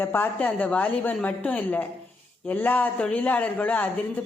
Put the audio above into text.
இதை பார்த்து அந்த வாலிபன் மட்டும் இல்லை, எல்லா தொழிலாளர்களும் அதிர்ந்து.